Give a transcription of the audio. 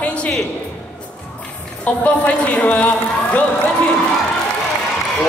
켄시 오빠 파이팅係咪啊？Go 파이팅！